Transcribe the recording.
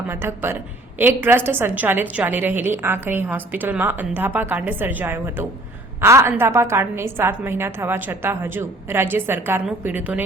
મથક પર એક ટ્રસ્ટ સંચાલિત ચાલી રહેલી આંખની હોસ્પિટલમાં અંધાપા કાંડ સર્જાયો હતો. આ અંધાપા કાંડને 7 મહિના થવા છતાં હજુ રાજ્ય સરકારનું પીડિતોને